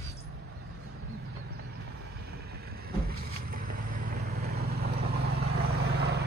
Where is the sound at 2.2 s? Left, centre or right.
Right.